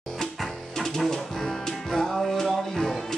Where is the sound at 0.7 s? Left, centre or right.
Centre.